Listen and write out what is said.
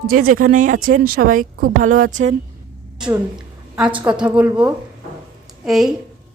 যে যেখানেই আছেন সবাই খুব ভালো আছেন। শুন, আজ কথা বলবো এই।